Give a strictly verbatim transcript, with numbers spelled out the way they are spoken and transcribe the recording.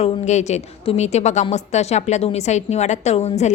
तळून घ्यायचे आहेत. तुम्ही इथे बघा, मस्त अशा आपल्या दोन्ही साईडनी वड्या तळून झाल्या.